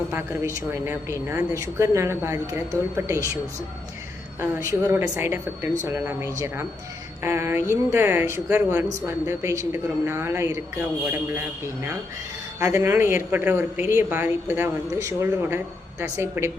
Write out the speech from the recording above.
பார்க்குற விஷயம் என்ன அப்படின்னா, இந்த சுகர்னால் பாதிக்கிற தோள்பட்டை இஷ்யூஸ், சுகரோட சைடு எஃபெக்ட்னு சொல்லலாம் மேஜராக. இந்த சுகர் ஒன்ஸ் வந்து பேஷண்ட்டுக்கு ரொம்ப நாளாக இருக்குது அவங்க உடம்புல அப்படின்னா, அதனால் ஏற்படுற ஒரு பெரிய பாதிப்பு தான் வந்து ஷோல்டரோட தசைப்பிடிப்பு.